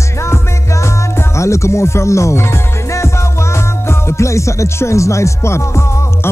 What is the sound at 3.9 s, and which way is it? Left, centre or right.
Speech, left.